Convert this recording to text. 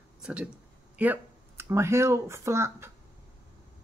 So I did, yep, my heel flap.